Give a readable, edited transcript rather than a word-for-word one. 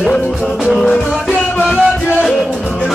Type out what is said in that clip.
Enọdie bọlọdie.